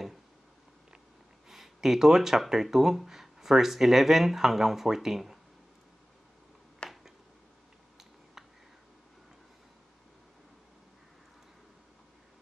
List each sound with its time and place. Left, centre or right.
1.5 s speech: centre
6.8 s finger snapping: centre